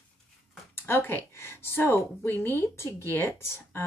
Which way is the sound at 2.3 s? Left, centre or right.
Right.